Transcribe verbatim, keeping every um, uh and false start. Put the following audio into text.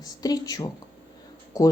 стрічок.